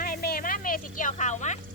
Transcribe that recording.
ให้แม่มา แม่สิเกี่ยวข้าวมา